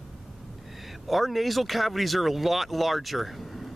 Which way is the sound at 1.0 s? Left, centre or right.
Centre.